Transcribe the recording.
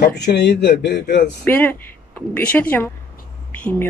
Cappuccino iyi de biraz. Beni bir şey diyeceğim. Bilmiyorum.